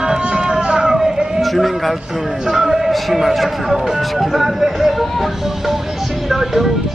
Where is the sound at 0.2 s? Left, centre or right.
Right; by 1.1 s centre.